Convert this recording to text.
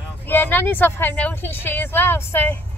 Yeah, Nanny's off home now, isn't she, as well? So.